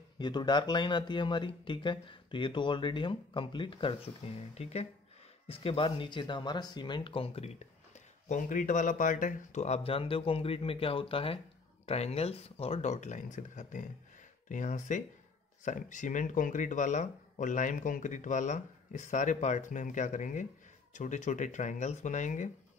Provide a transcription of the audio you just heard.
ये तो dark line आती है हमारी, ठीक है, तो ये तो ऑलरेडी हम कंप्लीट कर चुके हैं, ठीक है। इसके बाद नीचे था हमारा cement concrete, concrete वाला पार्ट है, तो आप जानते हो कंक्रीट में क्या होता है, ट्रायंगल्स और डॉट लाइन से दिखाते हैं। तो यहाँ से सीमेंट कंक्रीट वाला और लाइम कंक्रीट वाला, इस सारे पार्ट्स में हम क्या करेंगे, छोटे छोटे ट्रायंगल्स बनाएंगे।